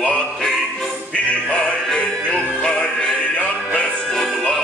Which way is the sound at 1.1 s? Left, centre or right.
Left.